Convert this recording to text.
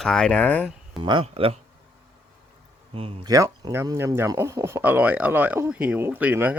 คายนะ มาเร็ว เคี้ยวยำยำยำโอ้โหอร่อย อร่อย โอ้หิวตื่นมา